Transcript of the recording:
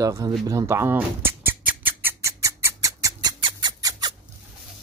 خلينا نذب لهم طعام.